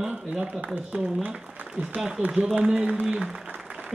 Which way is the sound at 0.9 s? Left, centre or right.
Right.